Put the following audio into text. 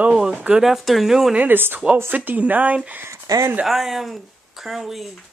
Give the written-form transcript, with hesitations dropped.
Oh, good afternoon. It is 12:59, and I am currently